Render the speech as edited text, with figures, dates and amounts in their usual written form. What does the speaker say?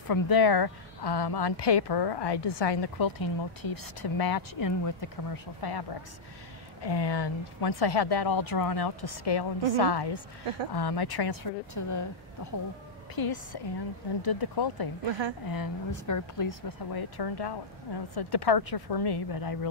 From there, on paper, I designed the quilting motifs to match in with the commercial fabrics. And once I had that all drawn out to scale and size, I transferred it to the whole piece and then did the quilting. And I was very pleased with the way it turned out. It was a departure for me, but I really